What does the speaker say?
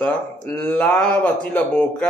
Lavati la boca.